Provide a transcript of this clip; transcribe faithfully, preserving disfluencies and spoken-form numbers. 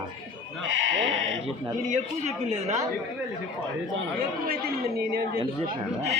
ఎంత చెప్పినారు? నేను ఎక్కువ చెప్పింది. ఎక్కువైతే నేనేం ఎంత చెప్పినాడు?